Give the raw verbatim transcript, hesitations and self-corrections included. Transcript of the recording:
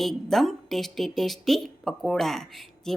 એકદમ tasty tasty pakoda જે.